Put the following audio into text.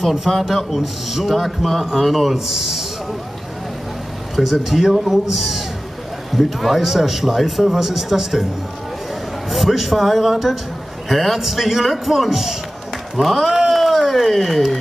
Von Vater und Sohn Dagmar Arnolds präsentieren uns mit weißer Schleife. Was ist das denn? Frisch verheiratet? Herzlichen Glückwunsch! Mai!